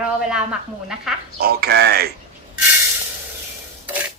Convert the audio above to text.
รอเวลาหมักหมูนะคะ Okay.